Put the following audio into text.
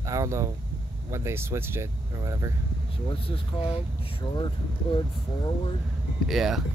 I don't know when they switched it or whatever. So what's this called? Short hood forward? Yeah.